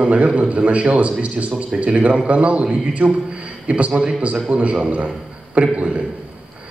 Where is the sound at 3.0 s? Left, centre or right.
Right.